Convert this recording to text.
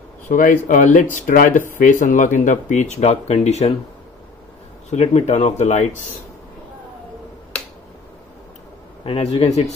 So guys, let's try the face unlock in the pitch dark condition. So let me turn off the lights, and as you can see, it's